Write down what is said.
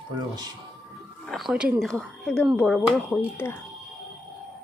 কইটাইন দেখো, একদম বড় বড় কইতা।